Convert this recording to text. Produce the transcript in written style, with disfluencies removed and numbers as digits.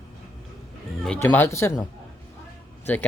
Medyo mahal to, sir, no?